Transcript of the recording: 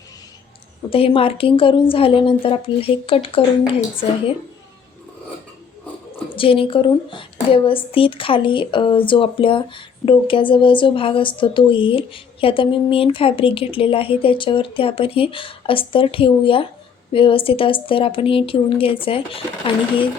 आता हे मार्किंग करून झाल्यानंतर आपल्याला हे कट करून घ्यायचं आहे, जेणेकरून व्यवस्थित खाली जो आपल्या डोक्याजवळ जो भाग असतो तो येईल. हे आता मी मेन फॅब्रिक घेतलेलं आहे, त्याच्यावरती आपण हे अस्तर ठेवूया. व्यवस्थित अस्तर आपण हे ठेवून घ्यायचं आहे आणि हे.